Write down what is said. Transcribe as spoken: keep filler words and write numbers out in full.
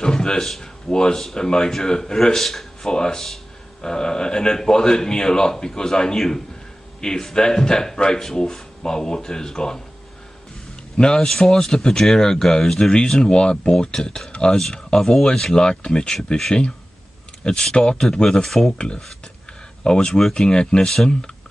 Of this was a major risk for us, uh, and it bothered me a lot because I knew if that tap breaks off, my water is gone. Now, as far as the Pajero goes, the reason why I bought it, I've always liked Mitsubishi. It started with a forklift. I was working at Nissan.